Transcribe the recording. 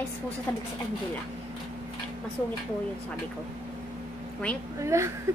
Guys, po sa tabi ko si Angela. Masungit po yun, sabi ko. Wink.